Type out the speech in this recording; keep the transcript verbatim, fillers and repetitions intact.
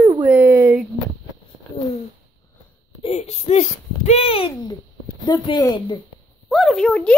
Doing? It's this bin! The bin! One of your new